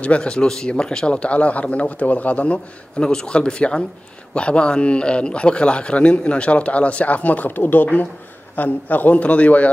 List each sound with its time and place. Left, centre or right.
0.0 s a man's voice: left
3.0 s a man's voice: centre